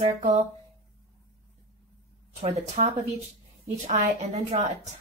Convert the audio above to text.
Circle toward the top of each eye, and then draw a